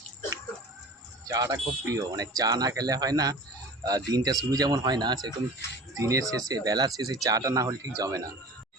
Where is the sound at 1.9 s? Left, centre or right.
Right.